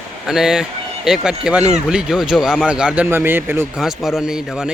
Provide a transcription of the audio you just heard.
અને એક વાત કહેવાની હું ભૂલી ગયો. જો આ મારા ગાર્ડનમાં મેં પેલું ઘાસ મારવાની દવા.